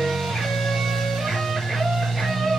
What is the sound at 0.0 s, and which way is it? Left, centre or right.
Music, centre.